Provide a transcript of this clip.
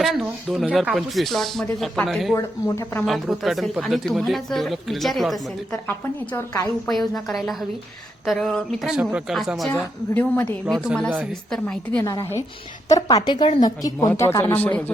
मित्रांनो, तुमच्या कापूस 2025 प्लॉटमध्ये जर आपण आहे पातेगोड मोठ्या प्रमाणात होत अमृत पॅटर्न असेल आणि तुम्हाला जर पद्धतीमध्ये डेव्हलप केलेल्या विचार येत असेल प्लॉटमध्ये. तर आपण याच्यावर काय उपाययोजना करायला हवी? तर मित्रांनो, आजच्या प्रकारचा माझा प्लॉट व्हिडिओमध्ये मी तुम्हाला झालेला आहे. सविस्तर माहिती देणार आहे. तर पातेगळ नक्की आणि कोणत्या कारणामुळे महत्त्वाचा विषय म्हणजे